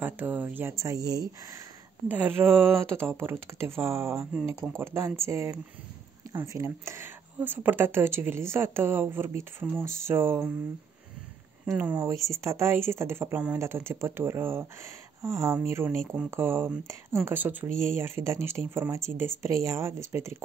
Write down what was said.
Toată viața ei, dar tot au apărut câteva neconcordanțe, în fine. S-au purtat civilizată, au vorbit frumos, nu au existat, a existat de fapt la un moment dat o înțepătură a Mirunei, cum că încă soțul ei ar fi dat niște informații despre ea, despre tricou.